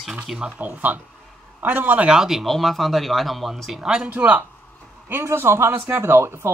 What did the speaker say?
僭建物部分。Item one 啊搞掂，好 mark 翻低呢個 item one 先。Item two 啦，interest on partners capital for。